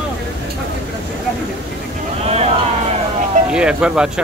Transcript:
ये अकबर बादशाह।